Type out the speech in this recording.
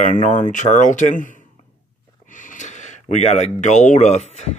Norm Charlton. We got a gold of